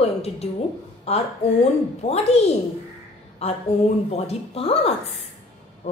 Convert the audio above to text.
Going to do our own body parts.